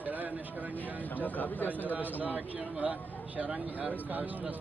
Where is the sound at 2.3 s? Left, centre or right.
Right.